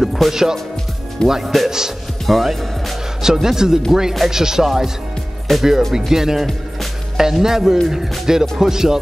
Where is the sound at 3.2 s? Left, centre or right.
Centre.